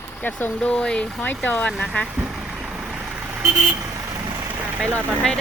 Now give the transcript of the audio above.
จะส่งโดยห้อยจอนนะคะ ไปรอดปลอดภัย.